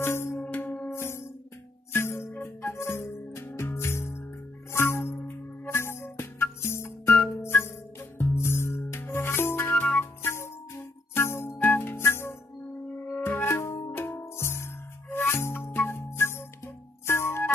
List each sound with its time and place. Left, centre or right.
0.0 s music: left